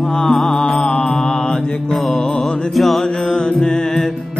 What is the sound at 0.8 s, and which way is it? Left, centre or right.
Mantra, left.